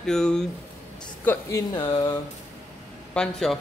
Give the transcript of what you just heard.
To skirt in a bunch of